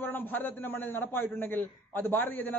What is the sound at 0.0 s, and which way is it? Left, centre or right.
A man's voice, left.